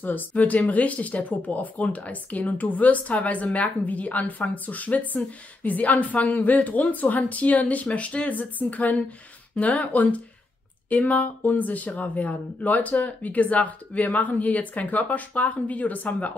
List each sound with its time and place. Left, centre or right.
0.4 s speech: left